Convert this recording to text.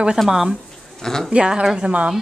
Or with a mom. Uh-huh. Yeah, or with a mom.